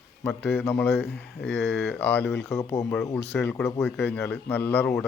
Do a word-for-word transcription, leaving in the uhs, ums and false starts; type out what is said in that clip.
മറ്റ് നമ്മൾ ആലുവയിലേക്കൊക്കെ പോകുമ്പോൾ ഉൾസൈഡിൽ കൂടെ പോയി കഴിഞ്ഞാൽ നല്ല റോഡ്.